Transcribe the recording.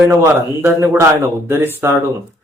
వారందరినీ కూడా ఆయన ఉద్ధరిస్తాడు.